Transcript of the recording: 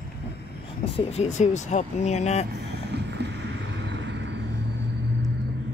Let's see if he was helping me or not.